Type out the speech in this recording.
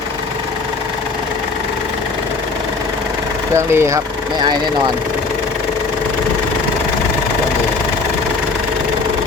เครื่องดีครับ ไม่ไอแน่นอน เครื่องดี